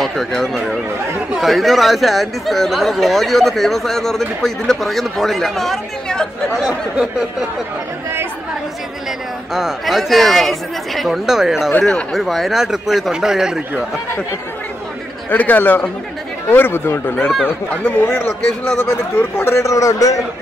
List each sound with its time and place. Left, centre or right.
0.0 s speech: centre
6.6 s a sound: centre
9.5 s speech: centre
15.2 s speech: left
18.4 s speech: centre
18.8 s speech: left
19.6 s a man's voice: left